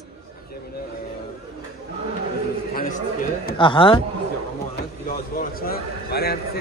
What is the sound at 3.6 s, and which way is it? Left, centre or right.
Speech, centre.